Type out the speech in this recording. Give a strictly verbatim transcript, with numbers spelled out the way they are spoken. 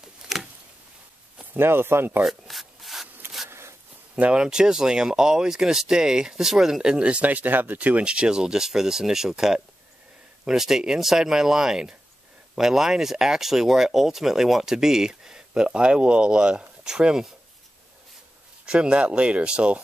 Now the fun part. Now when I'm chiseling, I'm always gonna stay, this is where the, it's nice to have the two inch chisel just for this initial cut. I'm gonna stay inside my line. My line is actually where I ultimately want to be, but I will uh, trim, trim that later. So